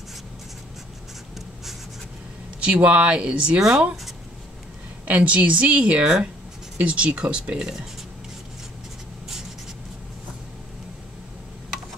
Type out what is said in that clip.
GY is 0, and GZ here is G cos beta.